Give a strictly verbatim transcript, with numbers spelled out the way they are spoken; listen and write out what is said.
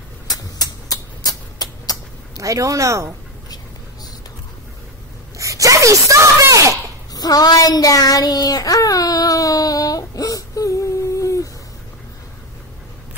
I don't know. Jesse, stop it! Fine, Daddy. Oh.